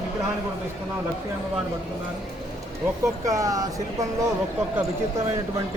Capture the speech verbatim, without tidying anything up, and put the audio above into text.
విగ్రహాన్ని కూడా చూస్తున్నాం. లక్ష్మీ అమ్మవారిని పట్టుకున్నారు. ఒక్కొక్క శిల్పంలో ఒక్కొక్క విచిత్రమైనటువంటి.